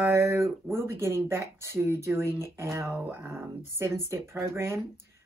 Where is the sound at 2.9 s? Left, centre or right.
Right.